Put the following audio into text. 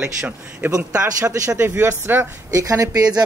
Collection. এবং তার সাথে সাথে ভিউয়ার্সরা এখানে পেয়ে যাবে।